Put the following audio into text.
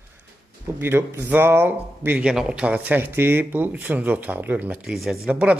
Bu bir zal, bir yenə otağı çəkdi. Bu üçüncü otaqdır, hörmətli izləyicilər. Burada.